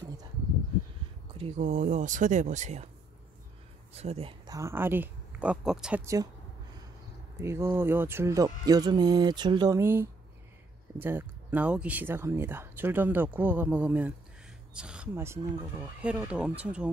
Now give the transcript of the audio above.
그리고 요 서대 보세요. 서대 다 알이 꽉꽉 찼죠. 그리고 요 줄돔, 요즘에 줄돔이 이제 나오기 시작합니다. 줄돔도 구워가 먹으면 참 맛있는 거고 회로도 엄청 좋은.